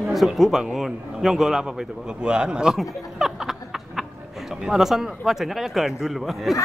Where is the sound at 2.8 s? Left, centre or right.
Centre.